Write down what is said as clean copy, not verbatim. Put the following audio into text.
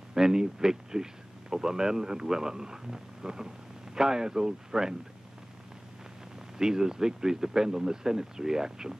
Many victories. Over men and women. Caius, old friend. Caesar's victories depend on the Senate's reaction.